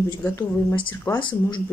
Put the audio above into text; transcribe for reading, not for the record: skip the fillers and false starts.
Готовые мастер-классы, может быть.